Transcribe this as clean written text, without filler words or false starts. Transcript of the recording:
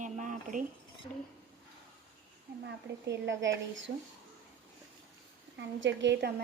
એમાં આપણે તેલ લગાવી દઈશું. આની જગ્યાએ તમે